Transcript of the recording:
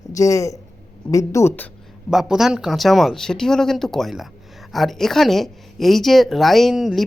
যে বিদ্যুৎ বা প্রধান কাঁচামাল সেটি হলো কিন্তু কয়লা। আর এখানে এই যে রাইন।